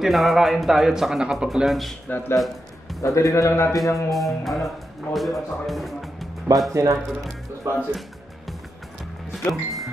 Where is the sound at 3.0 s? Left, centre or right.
Left.